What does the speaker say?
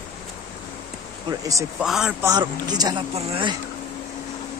और ऐसे पहाड़ पहाड़ उठ के जाना पड़ रहा है।